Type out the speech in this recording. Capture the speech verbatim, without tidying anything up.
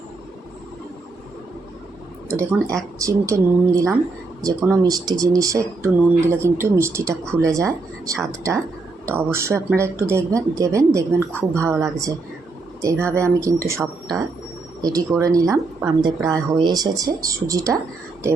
তো দেখুন, এক চিমটে নুন দিলাম। যে কোনো মিষ্টি জিনিসে একটু নুন দিলে কিন্তু মিষ্টিটা খুলে যায় স্বাদটা। তো অবশ্যই আপনারা একটু দেখবেন, দেবেন, দেখবেন খুব ভালো লাগছে। তো এইভাবে আমি কিন্তু সবটা রেডি করে নিলাম। আমাদের প্রায় হয়ে এসেছে সুজিটা। তো।